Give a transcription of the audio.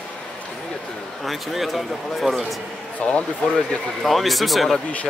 Kimi getirdin? Ha, kimi getirdin? Forvet. Sağlam bir forvet getirdim. Tamam, isim söyle. Bir işe.